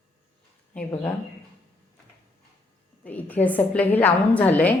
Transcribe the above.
हे बघा, इथे असं आपलं हे लावून झालं आहे.